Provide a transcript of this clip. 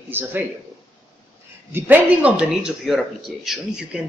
is available. Depending on the needs of your application, you can